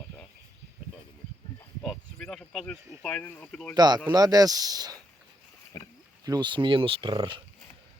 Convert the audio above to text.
Я теж думаю, що. От, собі наша показує у стайні на підлозі. Так, вона десь плюс-мінус. Прр.